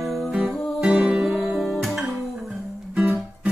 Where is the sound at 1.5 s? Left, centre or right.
Centre.